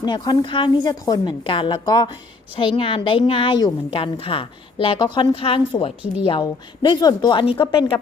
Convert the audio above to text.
เนี่ยค่อนข้างที่จะทนเหมือนกัน แล้วก็ใช้งานได้ง่ายอยู่เหมือนกันค่ะ และก็ค่อนข้างสวยทีเดียว โดยส่วนตัวอันนี้ก็เป็นกระ